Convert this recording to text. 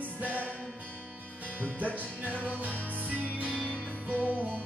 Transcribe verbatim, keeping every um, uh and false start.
That, but that you never seen before.